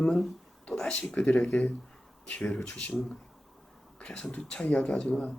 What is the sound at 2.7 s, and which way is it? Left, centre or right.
Speech, left.